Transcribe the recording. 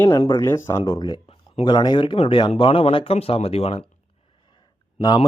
நண்பர்களே, சான்றோர்களே, உங்கள் அனைவருக்கும் என்னுடைய அன்பான வணக்கம். சா. மதிவாணன். நாம்